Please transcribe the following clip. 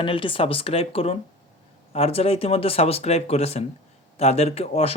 চ্যানেলটি সাবস্ক্রাইব করুন। আর যারা ইতিমধ্যে সাবস্ক্রাইব করেছেন তাদেরকে।